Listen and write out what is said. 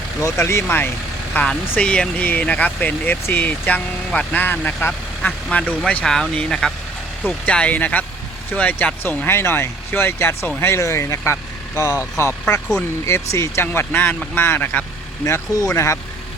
โรตารี่ใหม่ผาน CMT นะครับเป็น FC จังหวัดน่านนะครับอ่ะมาดูเมื่อเช้านี้นะครับ ถูกใจนะครับ ช่วยจัดส่งให้หน่อย ช่วยจัดส่งให้เลยนะครับ ก็ขอบพระคุณ FC จังหวัดน่านมาก ๆนะครับ เนื้อคู่นะครับ